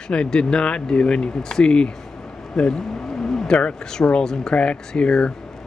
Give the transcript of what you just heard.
I did not do, and you can see the dark swirls and cracks here.